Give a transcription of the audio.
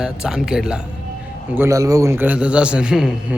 चांदखेडला. गुलाल बघून कळतच असेल.